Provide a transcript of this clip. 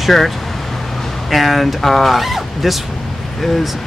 Shirt, and this is